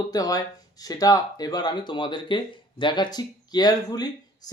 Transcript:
করতে হয় সেটা এবার আমি তোমাদেরকে দেখাচ্ছি কেয়ারফুলি।